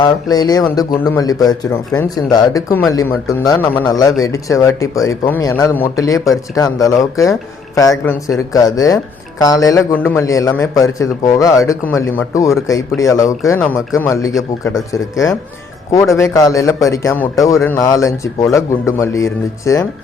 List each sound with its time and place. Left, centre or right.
0.0 s a man's voice: centre